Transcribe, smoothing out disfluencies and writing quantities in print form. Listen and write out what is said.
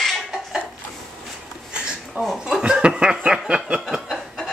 Oh.